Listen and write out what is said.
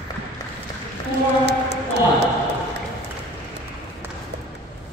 4-1.